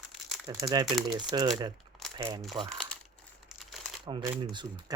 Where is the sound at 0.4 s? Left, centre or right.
Centre.